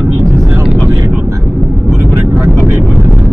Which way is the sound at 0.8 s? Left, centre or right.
Right.